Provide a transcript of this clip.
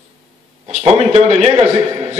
Pa spominjte onda njega.